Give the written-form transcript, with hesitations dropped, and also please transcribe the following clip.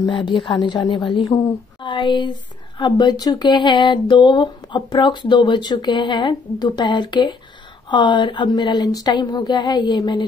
मैं अब ये खाने जाने वाली हूँ। गाइस अब बज चुके हैं 2, अप्रॉक्स 2 बज चुके हैं दोपहर के, और अब मेरा लंच टाइम हो गया है। ये मैंने